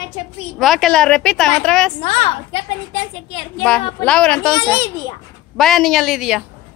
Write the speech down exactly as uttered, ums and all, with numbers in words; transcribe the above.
Va, que la repitan otra vez. No, ¿qué penitencia quiere? ¿Quién Va, Laura, entonces. Niña Lidia. Vaya, niña Lidia.